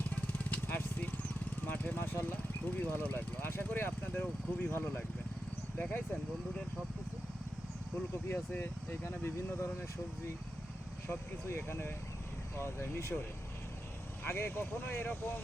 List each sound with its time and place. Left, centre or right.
0.2 s vehicle: left
2.3 s speech: left
7.9 s speech: left
11.1 s speech: left
14.3 s speech: left